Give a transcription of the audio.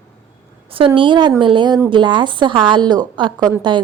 So ನೀರಾದಮೇಲೆ ಒಂದು glass ಹಾಲು ಹಾಕ್ಕೊತಾ.